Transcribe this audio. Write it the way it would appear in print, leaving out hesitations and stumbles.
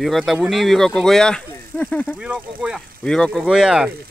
Wiro Tabuni, Wiro Kogoya. Wiro Kogoya. Wiro Kogoya.